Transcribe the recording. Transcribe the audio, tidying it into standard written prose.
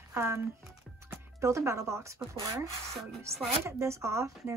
Build and Battle box before. So you slide this off and there's